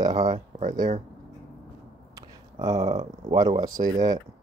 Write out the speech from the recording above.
That high right there. Why do I say that?